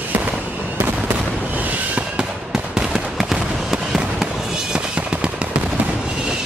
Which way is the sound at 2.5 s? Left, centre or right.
Centre.